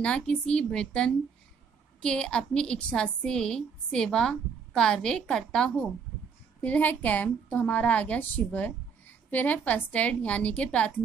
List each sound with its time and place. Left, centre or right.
0.0 s a woman's voice: centre
6.6 s a woman's voice: centre